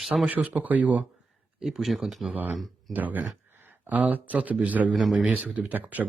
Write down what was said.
Samo się uspokoiło i później kontynuowałem drogę. A co ty byś zrobił na moim miejscu, gdyby tak?